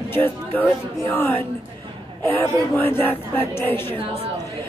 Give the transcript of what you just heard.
Just goes beyond everyone's expectations.